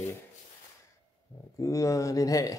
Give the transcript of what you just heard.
Cứ liên hệ.